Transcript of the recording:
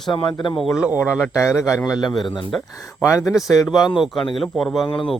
ശതമാനത്തിന് മുകളിൽ ഓടാനുള്ള ടയർ കാര്യങ്ങളെല്ലാം വരുന്നുണ്ട്. വാഹനത്തിന്റെ സൈഡ് ഭാഗം നോക്കുകയാണെങ്കിലും പുറഭാഗങ്ങൾ.